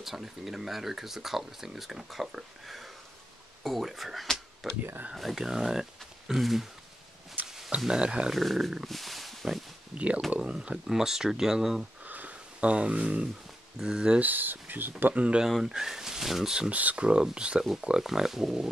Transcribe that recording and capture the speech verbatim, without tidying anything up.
It's not even gonna matter because the collar thing is gonna cover it. Or whatever. But yeah, I got a Mad Hatter, like yellow, like mustard yellow. Um, this, which is a button down, and some scrubs that look like my old